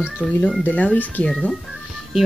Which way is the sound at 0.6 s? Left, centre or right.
Left.